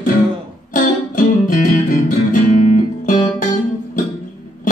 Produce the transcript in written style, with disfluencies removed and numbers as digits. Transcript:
(no speech)